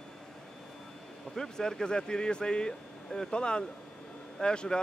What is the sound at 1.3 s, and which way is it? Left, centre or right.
Speech, centre.